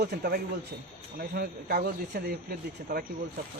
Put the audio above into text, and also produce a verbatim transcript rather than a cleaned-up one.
বলছেন তারা কি বলছে? অনেক সময় কাগজ দিচ্ছেন, লিফলেট দিচ্ছেন, তারা কি বলছে আপনার?